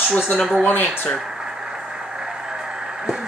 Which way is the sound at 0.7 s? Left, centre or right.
Left.